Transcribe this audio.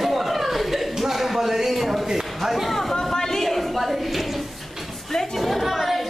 Nu avem balerini, ok. Hai. La balet. Plece cu balet.